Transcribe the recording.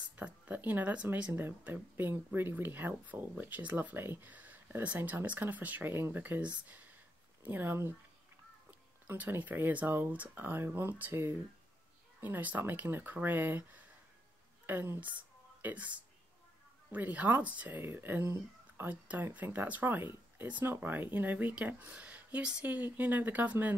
That, you know, that's amazing. They're being really, really helpful, which is lovely. At the same time, it's kind of frustrating because, you know, I'm 23 years old. I want to, you know, start making a career, and it's really hard to, and I don't think that's right. It's not right. You know, you see, you know, the government.